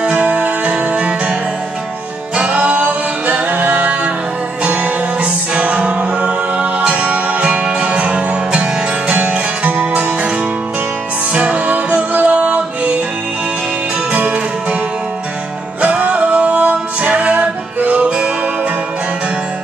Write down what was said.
All life is song, a song of longing, a long time ago.